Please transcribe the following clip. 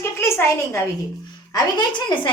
કેટલી શાઇનિંગ આવી ગઈ, આવી ગઈ છે ને?